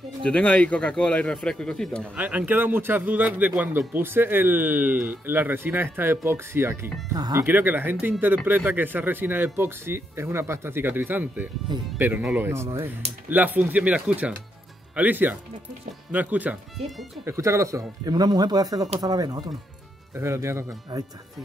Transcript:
Yo tengo ahí Coca-Cola y refresco y cositas. Han quedado muchas dudas de cuando puse la resina esta epoxi aquí. Ajá. Y creo que la gente interpreta que esa resina epoxi es una pasta cicatrizante. Sí. Pero no lo es. No lo es, no lo es. La función... Mira, escucha. Alicia. No escucho. No escucha. Sí, escucho. Escucha con los ojos. Una mujer puede hacer dos cosas a la vez, nosotros no. Es verdad, tienes razón. Ahí está. Sí.